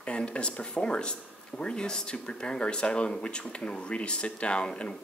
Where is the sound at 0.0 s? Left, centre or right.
Left.